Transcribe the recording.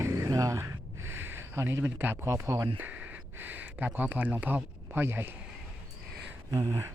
ตอนนี้จะเป็นกราบขอพร กราบขอพรหลวงพ่อพ่อใหญ่